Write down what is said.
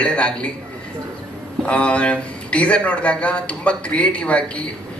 ಒಳ್ಳೇದಾಗಲಿ. ಟೀಸರ್ ನೋಡಿದಾಗ ತುಂಬ ಕ್ರಿಯೇಟಿವ್ ಆಗಿ.